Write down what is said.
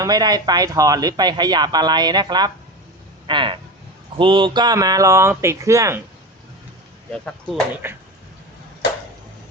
ไม่ได้ไปถอดหรือไปขยับอะไรนะครับ ครูก็มาลองติดเครื่อง เดี๋ยวสักครู่นี้